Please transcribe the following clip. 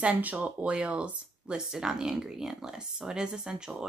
Essential oils listed on the ingredient list. So it is essential